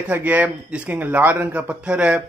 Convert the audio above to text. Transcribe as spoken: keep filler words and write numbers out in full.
रखा गया है, जिसके अंदर लाल रंग का पत्थर है।